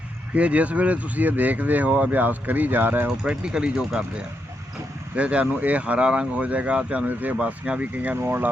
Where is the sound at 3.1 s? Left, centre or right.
Centre.